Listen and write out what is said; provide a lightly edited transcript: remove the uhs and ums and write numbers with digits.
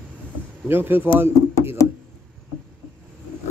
No perform either.